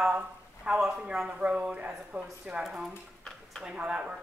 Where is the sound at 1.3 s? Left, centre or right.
Centre.